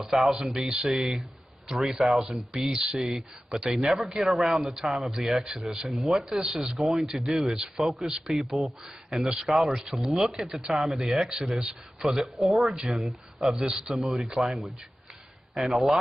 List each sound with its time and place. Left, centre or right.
0.0 s speech: centre